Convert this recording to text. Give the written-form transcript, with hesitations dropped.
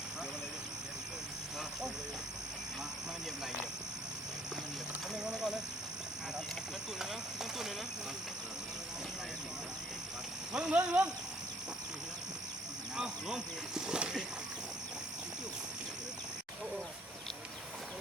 มาให้มันเหยียบไหลเหยียบ ให้มันเหยียบ มึงมึงมึง เอาลง